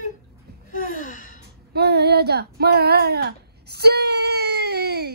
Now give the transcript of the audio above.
Maya, Maya, Sí.